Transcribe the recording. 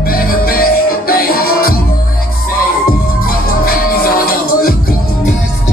Baby back, ayy, couple racks, ayy, couple Grammys on him, couple.